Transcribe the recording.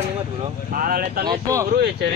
Alah letan wis turu ya jane.